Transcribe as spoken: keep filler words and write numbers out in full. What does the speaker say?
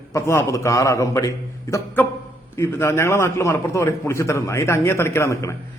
പത്ത് നാൽപ്പത് കാർ അകമ്പടി, ഇതൊക്കെ ഈ ഞങ്ങളെ നാട്ടിൽ മലപ്പുറത്ത് പറയും പുളിച്ചിത്തരം. അതിന്റെ അങ്ങേ തലയ്ക്കലാണ് നിൽക്കണേ.